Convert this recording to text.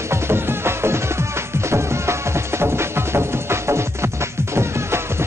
(no speech)